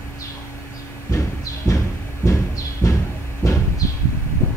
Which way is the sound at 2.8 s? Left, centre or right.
Left.